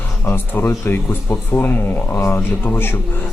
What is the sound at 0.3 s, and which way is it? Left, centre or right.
Speech, left.